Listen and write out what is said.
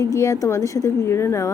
গিয়ে তোমাদের সাথে ভিডিওটা নেওয়া।